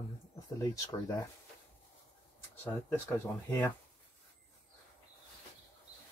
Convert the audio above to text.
Of the lead screw there. So this goes on here.